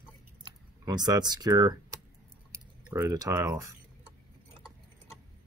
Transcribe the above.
Once that's secure, ready to tie off.